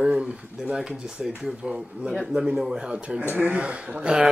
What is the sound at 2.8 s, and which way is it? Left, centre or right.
Speech, centre.